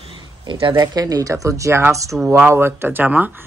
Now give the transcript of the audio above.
এটা দেখেন, এটা তো জাস্ট ওয়াও একটা জামা।